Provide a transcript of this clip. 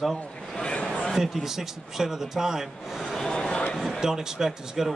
Zone 50 to 60% of the time, don't expect as good a